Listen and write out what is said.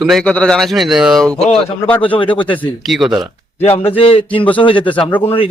তোমরা এই কথাটা জানাইছো নি? ও, আমরা বারবার এটা কইতেছি। কি কথাটা? যে আমরা যে 3 বছর হয়ে যেতেছে, আমরা কোনো।